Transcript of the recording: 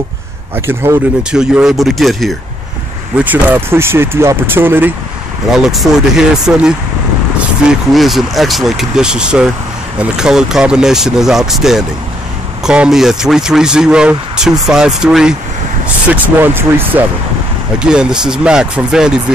I can hold it until you're able to get here. Richard, I appreciate the opportunity, and I look forward to hearing from you. This vehicle is in excellent condition, sir, and the color combination is outstanding. Call me at 330-253-6137. Again, this is Mac from Vandy.